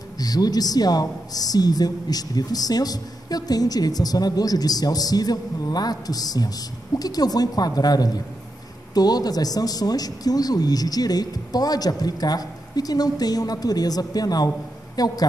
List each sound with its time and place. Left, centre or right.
0.2 s speech: left